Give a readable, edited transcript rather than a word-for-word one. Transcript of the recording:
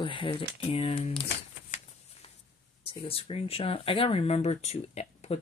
Go ahead and take a screenshot. I gotta remember to put